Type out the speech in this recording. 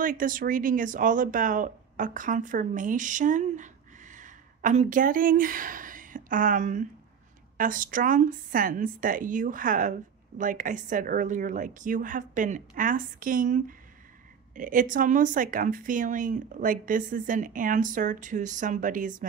Like this reading is all about a confirmation. I'm getting a strong sense that you have, like I said earlier, like you have been asking. It's almost like I'm feeling like this is an answer to somebody's